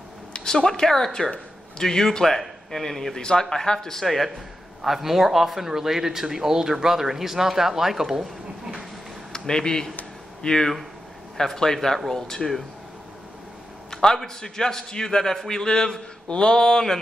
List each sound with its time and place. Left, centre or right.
0.3 s a man's voice: left; by 3.2 s centre
3.2 s a man's voice: left
4.0 s a man's voice: centre
4.8 s speech: centre
9.3 s a man's voice: left
13.8 s a man's voice: left